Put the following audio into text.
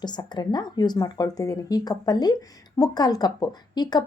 ಸಕ್ಕರೆನ use ಮಾಡ್ಕೊಳ್ತಿದ್ದೀನಿ. ಈ ಕಪ್ಪಲ್ಲಿ 3/4 ಕಪ್ಪು. ಈ ಕಪ್.